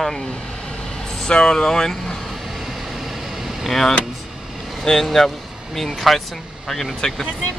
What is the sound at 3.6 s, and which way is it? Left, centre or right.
Speech, centre.